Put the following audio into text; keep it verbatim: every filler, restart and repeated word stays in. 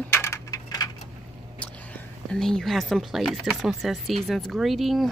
And then you have some plates. This one says Season's Greeting.